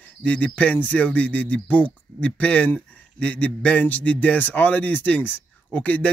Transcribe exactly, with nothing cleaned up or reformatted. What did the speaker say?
The, the pencil, the, the, the book, the pen, the, the bench, the desk, all of these things. Okay, then.